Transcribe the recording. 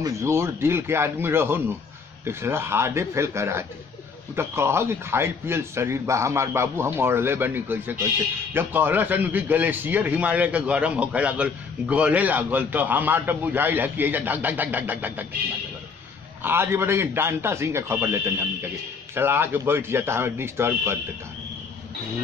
जोर दिल के आदमी रहो नु तो साला हार्डे फेल करा दे। उ तो कह कि खाइल पियल शरीर बा हमार बाबू, हम अड़ले बनी कैसे कैसे। जब कहला सन कि ग्लेशियर हिमालय के गरम होखे लागल, गले लागल, तो हमार तो बुझाइल है कि एजा धक धक धक धक धक धक धक धक लागल। आज ये बताइए डांटा सिंह का खबर लेते हैं हम के, चला के बैठ जाता, हमें डिस्टर्ब कर देता।